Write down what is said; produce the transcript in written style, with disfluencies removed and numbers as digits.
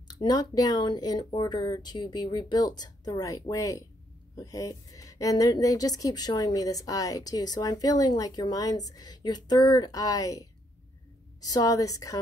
Knocked down in order to be rebuilt the right way, okay? And they just keep showing me this eye too. So I'm feeling like your third eye saw this coming.